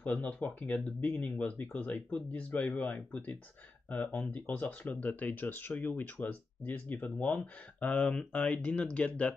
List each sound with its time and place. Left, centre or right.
0.0 s speech: left